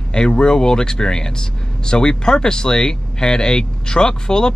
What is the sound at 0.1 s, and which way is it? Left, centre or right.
Speech, left.